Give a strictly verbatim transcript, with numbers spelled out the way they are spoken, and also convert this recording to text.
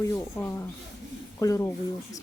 Кольоровою.